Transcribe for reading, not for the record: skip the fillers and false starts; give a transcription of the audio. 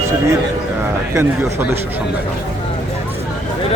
শিবির কেন্দ্রীয় সদস্য সম্মেলন।